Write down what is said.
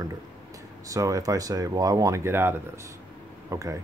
So if I say, well, I want to get out of this, okay.